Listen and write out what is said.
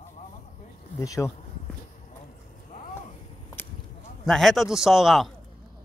Deixa eu... Na reta do sol lá, ó.